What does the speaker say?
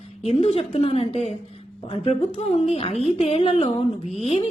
ఎందుకు చెప్తున్నానంటే, ప్రభుత్వం ఉండి 5 ఏళ్లలో నువ్వేమి